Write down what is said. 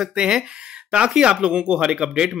सकते हैं, ताकि आप लोगों को हर एक अपडेट।